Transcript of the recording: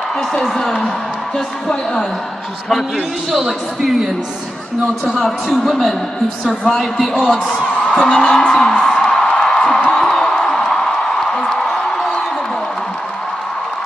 This is just quite an unusual experience, you know, to have two women who've survived the odds from the 90s. To be here is unbelievable.